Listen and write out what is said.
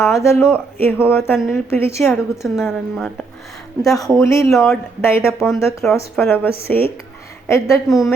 బాధలో యెహోవా తండ్రిని పిలిచి అడుగుతున్నారనమాట. The Holy Lord died upon the cross for our sake. At that moment.